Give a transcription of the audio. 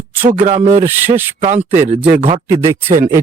গ্রামের শেষ প্রান্তের যে ঘরটি দেখছেন,